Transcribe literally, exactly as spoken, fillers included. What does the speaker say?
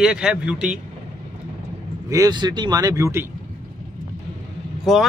एक है beauty, wave city माने ब्यूटी। कौन?